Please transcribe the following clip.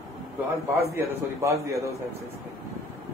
बास दिया था, सॉरी बास दिया था उस एब्सेस पे।